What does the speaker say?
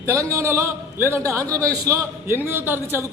తెలంగాణలో లేదంటే ఆంధ్రప్రదేశ్లో 8వ తరగతి చదువు.